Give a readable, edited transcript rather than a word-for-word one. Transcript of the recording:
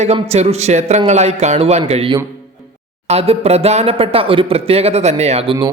ചെറു ക്ഷേത്രങ്ങളായി കാണുവാൻ കഴിയും. അത് പ്രധാനപ്പെട്ട ഒരു പ്രത്യേകത തന്നെയാകുന്നു.